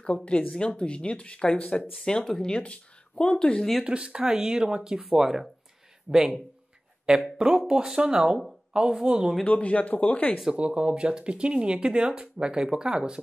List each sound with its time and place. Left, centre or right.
0.0 s speech: left
3.8 s speech: centre
7.3 s speech: centre
9.5 s speech: left
10.5 s speech: right